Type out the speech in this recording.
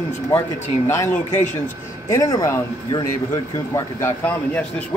Market Team, 9 locations in and around your neighborhood, kuhnsmarket.com. And yes, this